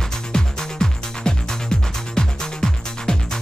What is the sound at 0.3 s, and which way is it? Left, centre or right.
Music, centre.